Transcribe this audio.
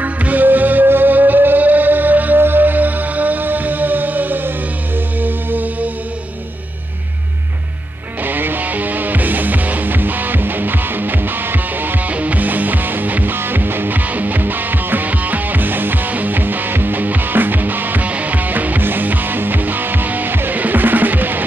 (no speech)